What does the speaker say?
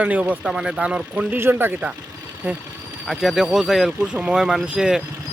অবস্থা, মানে ধানর কন্ডিশনটা কিতা। হ্যাঁ, আচ্ছা দেখো চাই, এলকুর সময় মানুষে।